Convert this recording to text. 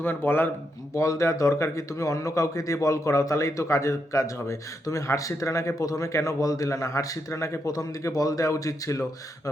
তোমার বল দেওয়ার দরকার কি? তুমি অন্য কাউকে দিয়ে বল করাও, তাহলেই তো কাজের কাজ হবে। তুমি হর্ষিত রানাকে প্রথমে কেন বল দিলে না? হর্ষিত রানাকে প্রথম দিকে বল দেওয়া উচিত ছিল।